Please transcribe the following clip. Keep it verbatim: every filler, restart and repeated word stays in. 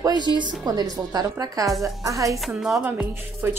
Depois disso, quando eles voltaram para casa, a Raíssa novamente foi